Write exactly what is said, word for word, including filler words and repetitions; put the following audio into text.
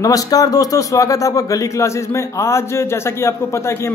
नमस्कार दोस्तों, स्वागत है आपका गली क्लासेस में। आज जैसा कि आपको पता है कि हम